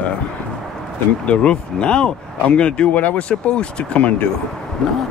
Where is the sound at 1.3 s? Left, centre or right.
Left.